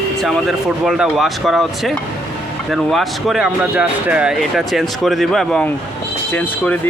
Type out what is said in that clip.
আচ্ছা, আমাদের ফুটবলটা ওয়াশ করা হচ্ছে। দেন ওয়াশ করে আমরা জাস্ট এটা চেঞ্জ করে দিব এবং চেঞ্জ করে দিয়ে।